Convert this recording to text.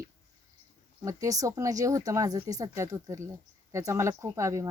मग ते स्वप्न जे होतं माझं ते सत्यात उतरलं, त्याचा मला खूप अभिमान.